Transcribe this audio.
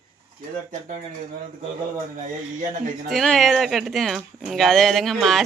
ఏదో ఒకటి తింటాం. తిను, ఏదో ఒకటి తిను. ఇంకా అదేవిధంగా మా.